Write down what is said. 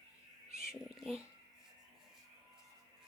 Şöyle.